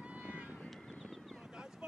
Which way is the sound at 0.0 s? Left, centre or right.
Right.